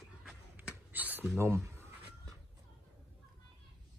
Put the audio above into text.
ស្នំ។